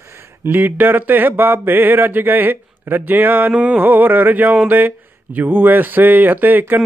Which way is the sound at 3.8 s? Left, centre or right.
Right.